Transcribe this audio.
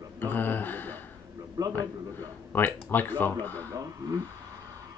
Right, microphone.